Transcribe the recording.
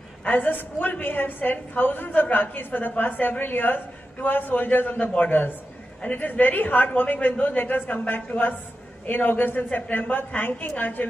As a school, we have sent thousands of Rakhis for the past several years to our soldiers on the borders. And it is very heartwarming when those letters come back to us in August and September, thanking our children.